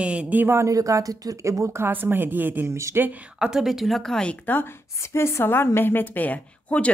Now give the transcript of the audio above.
Divan-ı Lügat-ı Türk Ebul Kasım'a hediye edilmişti. Atabetül Hakayık'ta Sipehsalar Mehmet Bey'e. Hoca.